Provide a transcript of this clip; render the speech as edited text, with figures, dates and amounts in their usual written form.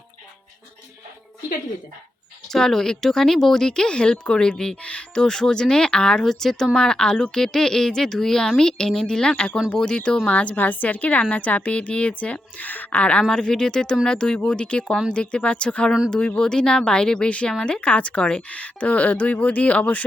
কি কাটিবে? চলো একটুখানি বৌদিকে হেল্প করে দিই। তো সজনে আর হচ্ছে তোমার আলু কেটে এই যে ধুয়ে আমি এনে দিলাম। এখন বৌদি তো মাছ ভাজছে আর কি, রান্না চাপিয়ে দিয়েছে। আর আমার ভিডিওতে তোমরা দুই বৌদিকে কম দেখতে পাচ্ছ, কারণ দুই বৌদি না বাইরে বেশি আমাদের কাজ করে। তো দুই বৌদি অবশ্য।